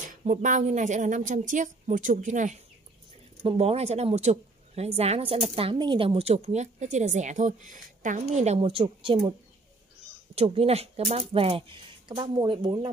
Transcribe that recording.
Một bao như này sẽ là 500 chiếc, một chục như này. Một bó này sẽ là một chục. Đấy, giá nó sẽ là 80.000 đồng một chục nhé, rất chi là rẻ thôi. 80.000 đồng một chục trên một chục như này. Các bác về, các bác mua lấy 4 5.